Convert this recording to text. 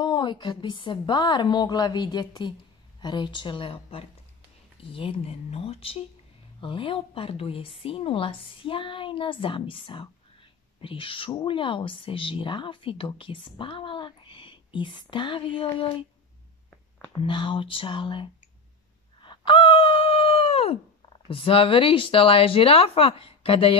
Oj, kad bi se bar mogla vidjeti, reče leopard. Jedne noći leopardu je sinula sjajna zamisao. Prišuljao se žirafi dok je spavala i stavio joj naočale. Aaaa! Zavrištala je žirafa kada je